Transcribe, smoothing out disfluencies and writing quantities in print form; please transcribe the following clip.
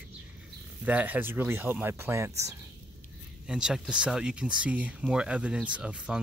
That has really helped my plants. And check this out, you can see more evidence of fungi.